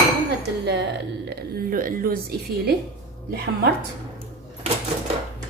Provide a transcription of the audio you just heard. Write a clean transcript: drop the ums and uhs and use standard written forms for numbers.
وهاد اللوز effilé اللي حمرت.